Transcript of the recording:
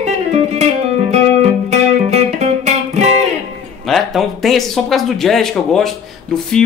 Né? Então tem esse som por causa do jazz que eu gosto, do feel.